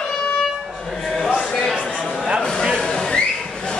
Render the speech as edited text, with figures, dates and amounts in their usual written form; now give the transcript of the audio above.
That was good.